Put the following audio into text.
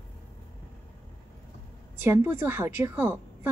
全部做好之后，放。